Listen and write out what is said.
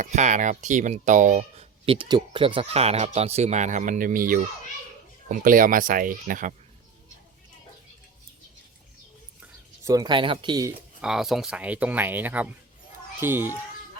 ผ้านะครับ ที่มันต่อปิดจุกเครื่องซักผ้านะครับ ตอนซื้อมานะครับ มันจะมีอยู่ ผมก็เลยเอามาใส่นะครับ ส่วนใครนะครับที่สงสัยตรงไหนนะครับ ที่